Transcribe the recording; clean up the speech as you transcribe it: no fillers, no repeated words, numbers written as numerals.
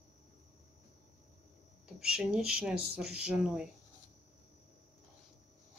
Это пшеничное с ржаной.